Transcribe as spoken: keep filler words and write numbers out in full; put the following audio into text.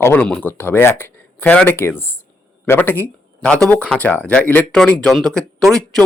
অবলম্বন করতে হবে। এক, ফ্যারাডে কেজ। ব্যাপারটা কি? ধাতব খাঁচা যা ইলেকট্রনিক যন্ত্রকে তড়িৎ।